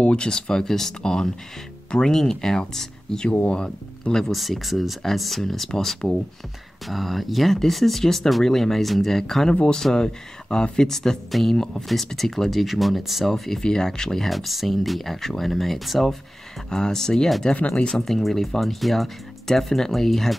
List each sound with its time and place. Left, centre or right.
0.0 s speech: centre
4.3 s speech: centre
6.9 s speech: centre
9.5 s speech: centre
16.7 s speech: centre
17.6 s speech: left
17.8 s speech: centre